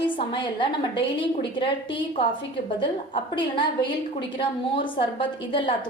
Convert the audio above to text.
சமையலில் நம்ம டெய்லியும் குடிக்கிற டீ காஃபிக்கு பதில், அப்படி இல்லைன்னா வெயிலுக்கு குடிக்கிற மோர், சர்பத் இது எல்லாத்துக்கும்.